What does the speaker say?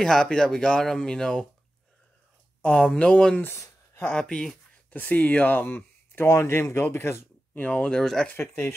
Happy that we got him, you know. No one's happy to see Ja'Wuan James go because, you know, there was expectation.